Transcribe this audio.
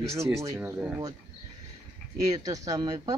Естественно, да. Вот. И это самое, папа.